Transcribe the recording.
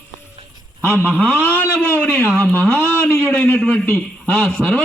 ఆ మహానుభావుని, ఆ మహానీయుడైనటువంటి ఆ సర్వ.